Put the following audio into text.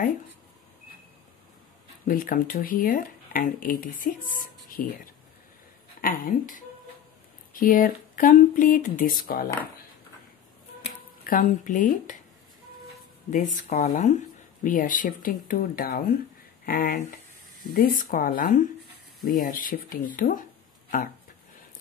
Will come to here and 86 here. And here complete this column. Complete this column we are shifting to down, and this column we are shifting to up.